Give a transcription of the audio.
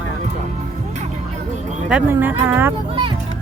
แป๊บหนึ่งนะครับ